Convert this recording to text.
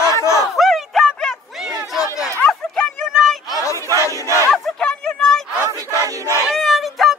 We're Ethiopians. African unite. African unite. African unite. African unite. We are Ethiopians.